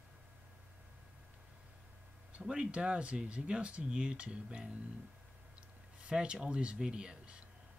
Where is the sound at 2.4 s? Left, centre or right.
Right.